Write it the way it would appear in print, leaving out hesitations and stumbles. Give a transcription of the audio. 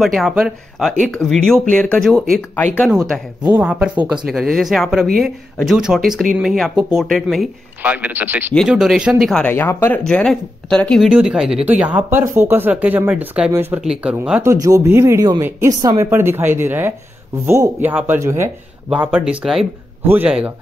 But यहाँ पर एक वीडियो प्लेयर का जो एक आइकन होता है वो वहां पर फोकस लेकर, जैसे यहाँ पर अभी ये जो छोटी स्क्रीन में ही आपको पोर्ट्रेट में ही 5 minutes and 6 ये जो ड्यूरेशन दिखा रहा है, यहाँ पर जो है ना एक तरह की वीडियो दिखाई दे रही है। तो यहाँ पर फोकस रख के जब मैं डिस्क्राइब इमेज पर क्लिक करूंगा तो जो भी वीडियो में इस समय पर दिखाई दे रहा है वो यहाँ पर जो है वहां पर डिस्क्राइब हो जाएगा।